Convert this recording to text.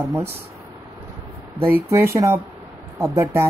Normals. The equation of the tangent.